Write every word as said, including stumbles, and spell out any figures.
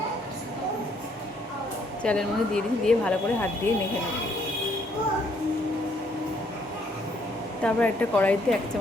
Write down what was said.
চালের মধ্যে দিয়ে দিচ্ছি, দিয়ে ভালো করে হাত দিয়ে মেখে নেব। তারপর একটা কড়াইতে এক চামচ।